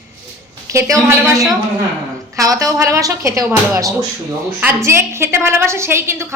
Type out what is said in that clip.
খেতেও ভালোবাসো, হ্যাঁ। খাওয়াতেও ভালোবাসো, খেতেও ভালোবাসো। অবশ্যই অবশ্যই। আর যে খেতে ভালোবাসে সেই কিন্তু।